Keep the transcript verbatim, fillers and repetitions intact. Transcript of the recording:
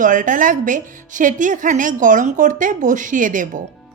জলটা লাগবে সেটি এখানে গরম করতে বসিয়ে দেব।